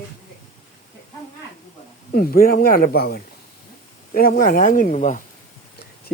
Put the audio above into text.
ไปทำงานอยู่บ่ล่ะ ไปทำงานหรือเปล่ากัน ไปทำงานหาเงินบ่